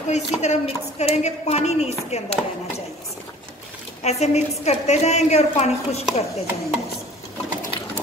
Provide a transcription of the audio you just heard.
तो इसी तरह मिक्स करेंगे, पानी नहीं इसके अंदर रहना चाहिए। ऐसे मिक्स करते जाएंगे और पानी खुश्क करते जाएंगे।